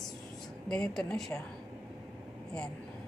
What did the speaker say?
Ganito na siya. Yan.